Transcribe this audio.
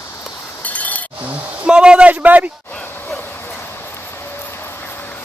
Small ball nation, baby.